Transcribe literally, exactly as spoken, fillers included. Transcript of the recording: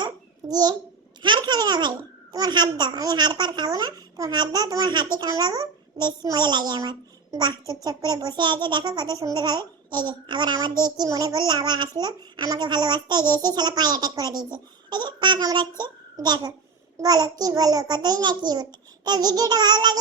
গিয়ে হাড় খাবে না ভাই, তোমার হাত দাও, আমি হাড় পাড় খাবো না, তোমার হাত দাও, তোমার হাতে কামড়াবো, বেশ মজা লাগে আমার। বাহ, চুপচাপ করে বসে আছে দেখো কত সুন্দরভাবে। এই যে আবার আমার দিয়ে কি মনে পড়লো, আবার আসলো আমাকে ভালোবাসতে, এই যে এসে শালা পায়ে অ্যাটাক করে দিয়েছে, এই যে পা কামড়াচ্ছে দেখো। বলো কি বলবো, কতই না কিউট। তো ভিডিওটা ভালো লাগলে।